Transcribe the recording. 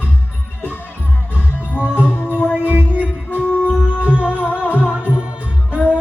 ขอไว้พร เอ